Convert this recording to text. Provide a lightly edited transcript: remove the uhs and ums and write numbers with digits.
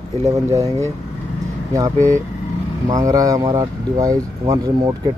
11 जाएंगे। यहाँ पे मांग रहा है हमारा device one remote के।